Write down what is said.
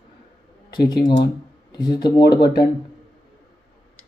Switching on. This is the mode button.